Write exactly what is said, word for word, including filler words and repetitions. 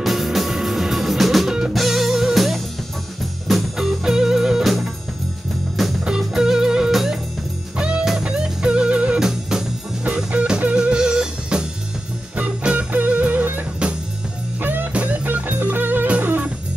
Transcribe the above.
(no speech)